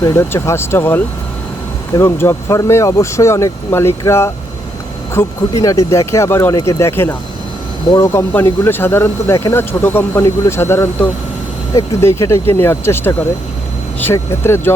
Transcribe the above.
এটা হচ্ছে first of all. এবং জব ফর্মে অবশ্যই অনেক মালিকরা খুব খুঁটিনাটি দেখে, আবার অনেকে দেখে না। বড় কোম্পানিগুলো সাধারণত দেখে না, ছোট কোম্পানিগুলো সাধারণত একটু দেখে টেকে নেওয়ার চেষ্টা করে। সেক্ষেত্রে জব